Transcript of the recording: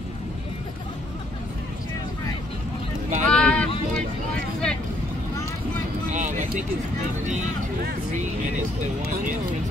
5.16. I think it's D23, and it's the one entrance.